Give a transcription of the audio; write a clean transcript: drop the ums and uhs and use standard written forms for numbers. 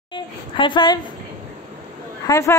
High five. High five.